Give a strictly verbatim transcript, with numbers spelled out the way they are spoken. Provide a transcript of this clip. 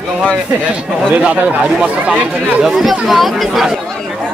আরে দাদা, ভারী মাছটা।